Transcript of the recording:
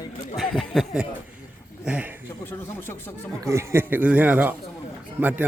Okay ဦးဇင်းကတော့မှတ်တမ်း။